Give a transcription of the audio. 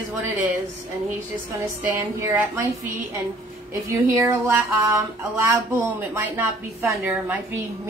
Is what it is, and he's just going to stand here at my feet, and if you hear a loud boom, it might not be thunder, it might be me.